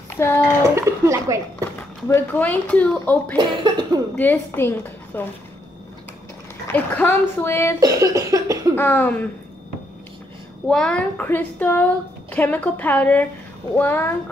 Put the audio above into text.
So Like, wait. We're going to open this thing. So it comes with one crystal chemical powder, one.